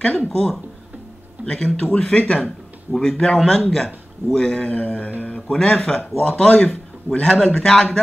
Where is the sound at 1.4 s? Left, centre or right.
Left.